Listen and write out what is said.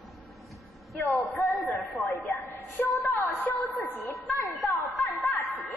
又跟着说一遍：修道修自己，办道办大体。